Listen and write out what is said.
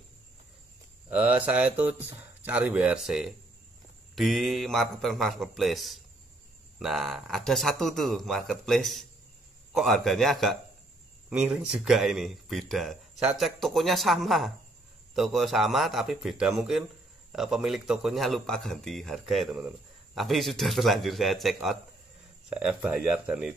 Saya itu cari WRC di marketplace. Nah, ada satu tuh marketplace kok harganya agak miring juga ini, beda. Saya cek tokonya sama, toko sama tapi beda, mungkin pemilik tokonya lupa ganti harga ya teman-teman. Tapi sudah terlanjur saya check out, saya bayar dan itu.